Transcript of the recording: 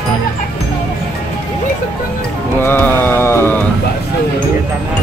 Wah.